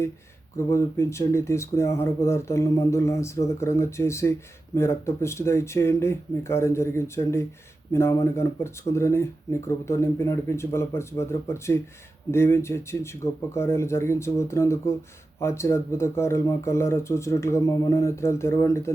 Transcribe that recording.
కృప చూపించండి. తీసుకునే ఆహార పదార్థాలను, మందులను ఆశీర్వాదకరంగా చేసి మీ రక్తపుష్టి దయచేయండి. మీ కార్యం జరిగించండి. మీ నామాన్ని కనపరుచుకుందరని నీ కృపతో నింపి నడిపించి బలపరిచి భద్రపరిచి దీవించి హెచ్చించి గొప్ప కార్యాలు జరిగించబోతున్నందుకు ఆశ్చర్య అద్భుత కార్యాలు మా కళ్ళారా చూసినట్లుగా మా మనోనేత్రాలు తెరవండి.